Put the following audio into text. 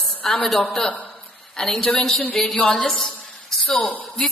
I'm a doctor, an intervention radiologist. So we